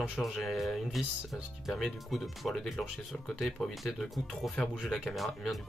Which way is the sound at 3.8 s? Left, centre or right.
Centre.